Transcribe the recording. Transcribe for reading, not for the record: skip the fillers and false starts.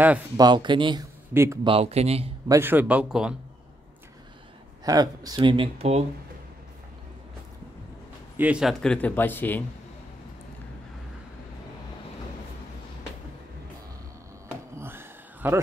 Have balcony, big balcony, большой балкон. Have swimming pool. Есть открытый бассейн. Хороший.